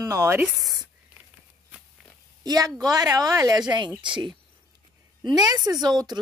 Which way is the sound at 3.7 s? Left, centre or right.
Right.